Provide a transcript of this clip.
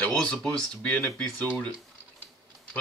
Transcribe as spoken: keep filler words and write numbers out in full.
There was supposed to be an episode.